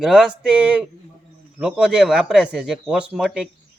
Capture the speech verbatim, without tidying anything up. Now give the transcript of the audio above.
ગ્રહસ્થી લોકો જે વાપરે છે, જે કોસ્મેટિક.